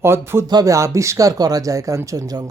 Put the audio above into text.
অদ্ভুতভাবে আবিষ্কার করা যায় কাঞ্চনজঙ্ঘা।